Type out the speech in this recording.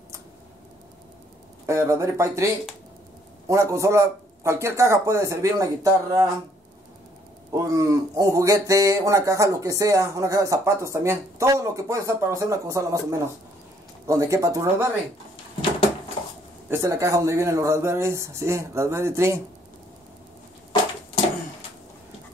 Raspberry Pi 3, una consola, cualquier caja puede servir, una guitarra, un juguete, una caja, lo que sea, una caja de zapatos también. Todo lo que puede usar para hacer una consola más o menos, donde quepa tu Raspberry. Esta es la caja donde vienen los Raspberries, sí, Raspberry 3.